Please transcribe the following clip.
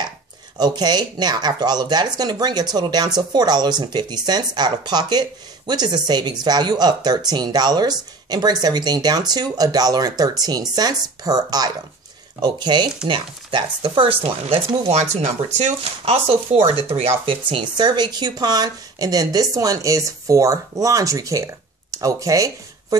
Okay, now after all of that, it's going to bring your total down to $4.50 out of pocket, which is a savings value of $13 and breaks everything down to $1.13 per item. Okay, now that's the first one. Let's move on to number two. Also for the 3 off 15 survey coupon. And then this one is for laundry care. Okay, for